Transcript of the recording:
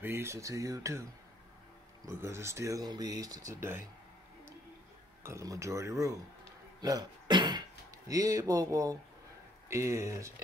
Happy Easter to you too, because it's still gonna be Easter today, because the majority rule. Now, Yebobo is